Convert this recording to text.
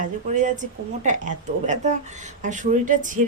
করে যাচ্ছে, কোমরটা এত ব্যথা আর শরীরটা ছেড়ে।